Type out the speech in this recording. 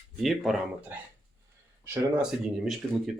І параметри. Ширина сидіння між підлокітниками.